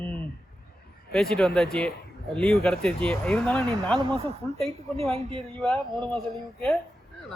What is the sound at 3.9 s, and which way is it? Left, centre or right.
Speech, right.